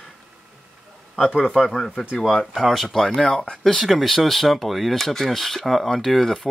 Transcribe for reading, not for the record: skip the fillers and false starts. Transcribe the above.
I put a 550 watt power supply. Now, this is going to be so simple. You just simply undo the